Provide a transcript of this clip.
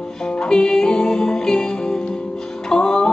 Need.